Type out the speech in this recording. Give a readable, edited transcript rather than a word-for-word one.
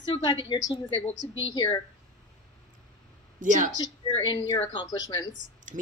So glad that your team was able to be here to share in your accomplishments.